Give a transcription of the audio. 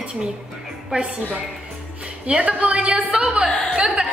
Детьми. Спасибо. И это было не особо как-то.